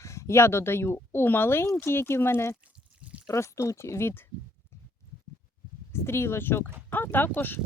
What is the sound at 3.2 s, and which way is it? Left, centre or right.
Speech, left.